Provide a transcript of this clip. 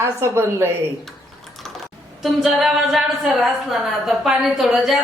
असं बनलंय. तुमचा रवा जाडसर असला ना तर पाणी थोडं जास्त.